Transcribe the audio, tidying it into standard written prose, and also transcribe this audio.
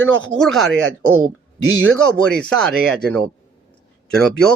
ကျွန်တော်ဟိုတခါတည်းကဟိုဒီရွေးကောက်ပွဲတွေစတည်းကကျွန်တော်ပြော